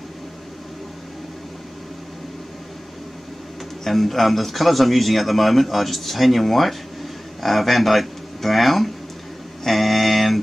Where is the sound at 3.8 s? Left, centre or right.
Centre.